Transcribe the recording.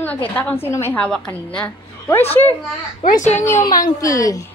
Nga kita kung sino may hawak kanina. Where's your new monkey?